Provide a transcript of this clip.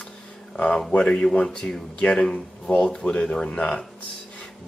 Whether you want to get involved with it or not.